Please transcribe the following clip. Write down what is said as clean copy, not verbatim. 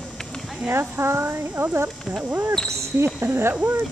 Half high. Oh, that works. Yeah, that works.